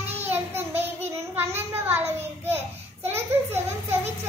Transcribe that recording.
எழுத்தன்ப இவ்விருன் கண்ணன்ப வாழவிற்கு. செல்வத்துள் செல்வம்.